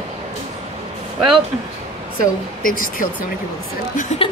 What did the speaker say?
Well, so they've just killed so many people this time.